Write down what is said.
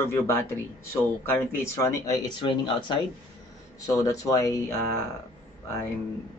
Your battery. So currently it's raining outside, so that's why I'm